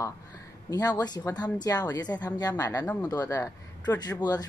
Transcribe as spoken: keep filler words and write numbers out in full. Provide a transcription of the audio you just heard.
你看我喜欢他们家，我就在他们家买了那么多的。做直播的时候。